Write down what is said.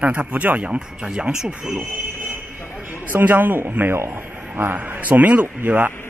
但它不叫杨浦，叫杨树浦路。松江路没有啊，崇明路有啊。